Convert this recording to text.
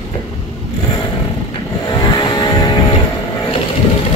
(no speech)